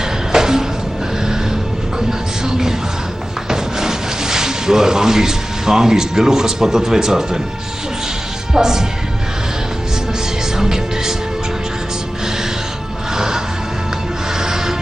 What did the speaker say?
Գնաց զանգեմ։ Գոհար, հանգիստ, հանգիստ, գլուխս պտտվեց արդեն։ Սպասի, սպասի, զանգեմ տեսնեմ, որ երեխես։